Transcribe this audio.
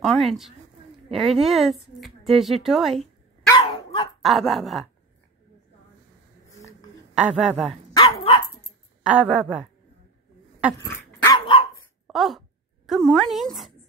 Orange. There it is. There's your toy. Ababa. Ababa. Ababa. Oh, good mornings.